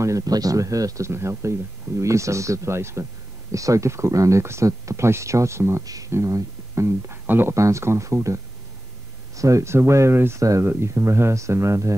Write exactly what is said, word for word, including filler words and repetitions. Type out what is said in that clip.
Finding a place to rehearse doesn't help either. We used to have a good place, but it's so difficult round here because the, the place charges so much, you know, and a lot of bands can't afford it. So, so where is there that you can rehearse in round here?